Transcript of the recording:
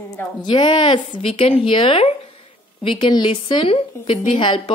Yes, we can hear, we can listen with the help